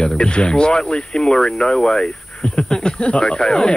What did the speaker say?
It's slightly similar in no ways. Okay.